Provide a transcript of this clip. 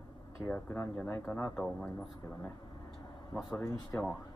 契約なんじゃないかなとは思いますけどね。まあ、それにしても、